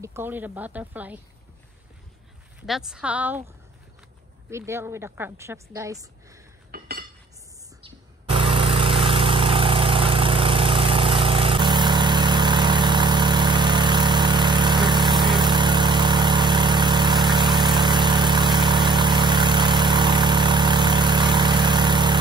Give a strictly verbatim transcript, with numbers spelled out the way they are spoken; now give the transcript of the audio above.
They call it a butterfly. That's how we deal with the crab traps, guys.